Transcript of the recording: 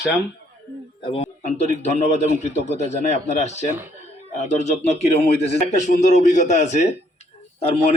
শ্যাম এবং আন্তরিক ধন্যবাদ এবং কৃতজ্ঞতা জানাই আপনারা আসছেন। আদর যত্ন কিরম হইতেছে, একটা সুন্দর অভিজ্ঞতা আছে তার মনে।